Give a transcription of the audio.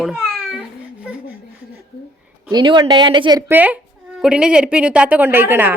ഇനി കൊണ്ടുപോയി എന്റെ ചെരുപ്പ്, കുട്ടീന്റെ ചെരുപ്പ് ഇനുത്താത്ത കൊണ്ടുപോയിക്കണ.